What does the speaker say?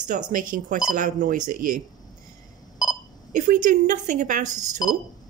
Starts making quite a loud noise at you. If we do nothing about it at all,